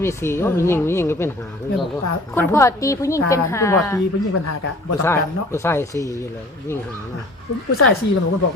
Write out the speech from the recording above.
มีสี่โอ้มียิงก็เป็นหาคือ เนี่ย ว่า คุณพ่อตีผู้หญิงเป็นหา คุณพ่อตีผู้หญิงเป็นหากะบ่ ผู้ชาย ต้องกันเนาะ ผู้ชายสี่อยู่เลยยิงหานะ ผู้ชายสี่เป็นของคุณพ่อ